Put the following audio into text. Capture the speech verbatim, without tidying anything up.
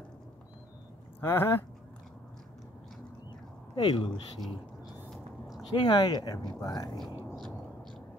Huh? Hey, Lucy. Say hi to everybody.